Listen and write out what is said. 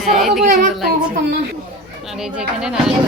এদিকে সুন্দর লাগছে। আর এই যে এখানে।